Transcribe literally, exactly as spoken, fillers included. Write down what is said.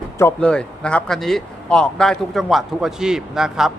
จบเลยนะครับ คันนี้ออกได้ทุกจังหวัดทุกอาชีพนะครับ